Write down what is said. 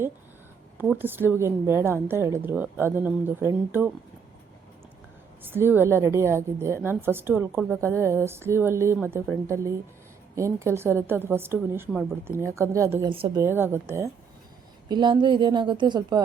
ಪೂರ್ತಿ ಸ್ಲೀವ್ಗೇನು ಬೇಡ ಅಂತ ಹೇಳಿದ್ರು. ಅದು ನಮ್ಮದು ಫ್ರಂಟು ಸ್ಲೀವ್ ಎಲ್ಲ ರೆಡಿ ಆಗಿದೆ. ನಾನು ಫಸ್ಟು ಹೊಲ್ಕೊಳ್ಬೇಕಾದ್ರೆ ಸ್ಲೀವಲ್ಲಿ ಮತ್ತು ಫ್ರಂಟಲ್ಲಿ ಏನು ಕೆಲಸ ಇರುತ್ತೋ ಅದು ಫಸ್ಟು ಫಿನಿಷ್ ಮಾಡಿಬಿಡ್ತೀನಿ. ಯಾಕಂದರೆ ಅದು ಕೆಲಸ ಬೇಗ ಆಗುತ್ತೆ. ಇಲ್ಲಾಂದರೆ ಇದೇನಾಗುತ್ತೆ, ಸ್ವಲ್ಪ.